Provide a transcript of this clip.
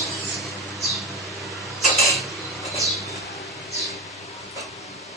(no speech)